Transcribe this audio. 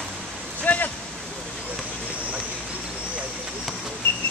Женя!